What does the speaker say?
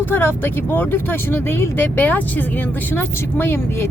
Taraftaki bordür taşını değil de beyaz çizginin dışına çıkmayayım diye.